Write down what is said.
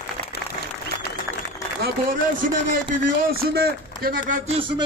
Να μπορέσουμε να επιβιώσουμε και να κρατήσουμε.